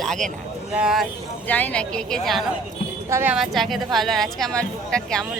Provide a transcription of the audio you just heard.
লাগে না। তোমরা জানি না কে কে জানো, তবে আমার চা খেতে ভালো লাগে। আজকে আমার লুকটা কেমন?